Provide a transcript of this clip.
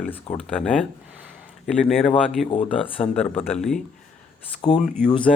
ತಿಳಿಸ್ಕೊಡ್ತೇನೆ. ಇಲ್ಲಿ ನೇರವಾಗಿ ಹೋದ ಸಂದರ್ಭದಲ್ಲಿ ಸ್ಕೂಲ್ ಯೂಸರ್.